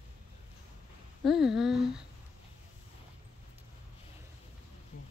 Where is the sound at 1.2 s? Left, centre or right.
Centre.